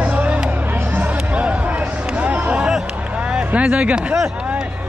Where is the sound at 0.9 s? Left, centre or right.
Right.